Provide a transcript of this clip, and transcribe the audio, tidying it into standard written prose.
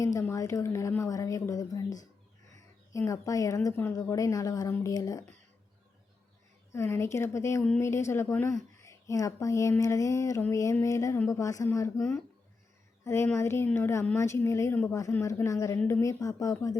இந்த மாதிரி ஒரு நிலம வரவே கூடாது ஃப்ரெண்ட்ஸ். எங்கள் அப்பா இறந்து போனது கூட என்னால் வர முடியலை. அதை நினைக்கிறப்பதே உண்மையிலேயே சொல்லப்போனால் எங்கள் அப்பா என் மேலே ரொம்ப பாசமாக இருக்கும். அதே மாதிரி என்னோடய அம்மாச்சி மேலேயும் ரொம்ப பாசமாக இருக்கும். நாங்கள் ரெண்டுமே பாப்பாவை பார்த்து.